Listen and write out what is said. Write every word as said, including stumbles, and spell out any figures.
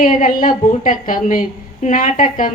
ఏదల్లా బూటకమే నాటకమే.